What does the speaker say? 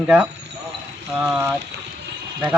Meghalaya.